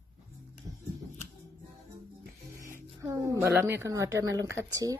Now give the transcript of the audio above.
বলো, আমি এখন ওয়াটারমেলন খাচ্ছি।